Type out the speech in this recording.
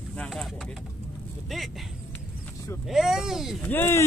Nangka. Puti. Hey! Yay!